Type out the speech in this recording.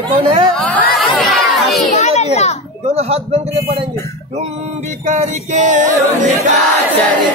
कौन है? दोनों हाथ बंद करके पढ़ेंगे। तुम भी करके उनका।